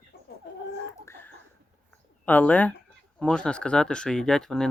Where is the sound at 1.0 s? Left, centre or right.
Centre.